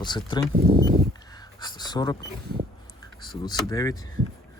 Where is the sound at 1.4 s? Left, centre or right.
Centre.